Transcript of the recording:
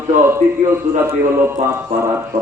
তৃতীয় সূরাটি হলো 5 পারার।